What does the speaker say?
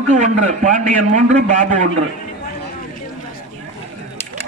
1, Pandian 3, Babu 1.